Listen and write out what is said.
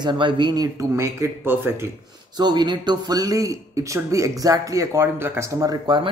Why we need to make it perfectly. So we need to fully, it should be exactly according to the customer requirement.